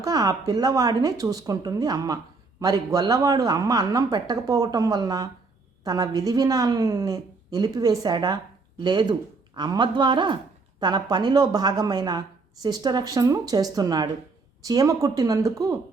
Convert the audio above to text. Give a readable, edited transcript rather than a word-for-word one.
ఆ పిల్లవాడినే చూసుకుంటుంది అమ్మ. మరి గొల్లవాడు అమ్మ అన్నం పెట్టకపోవటం వలన తన విధి విధానాన్ని నిలిపివేశాడా? లేదు. అమ్మ ద్వారా తన పనిలో భాగమైన శిష్టరక్షణను చేస్తున్నాడు. చీమ కుట్టినందుకు.